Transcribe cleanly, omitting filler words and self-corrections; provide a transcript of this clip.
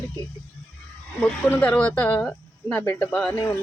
మొక్కున్న తర్వాత నా బిడ్డ బాగానే ఉంది.